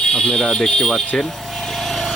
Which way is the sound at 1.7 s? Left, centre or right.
Centre.